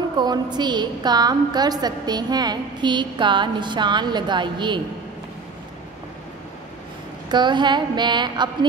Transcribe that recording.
कौन से काम कर सकते हैं, ठीक का निशान लगाइए। क है, मैं अपने।